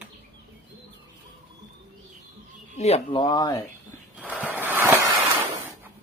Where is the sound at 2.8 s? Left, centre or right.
Left.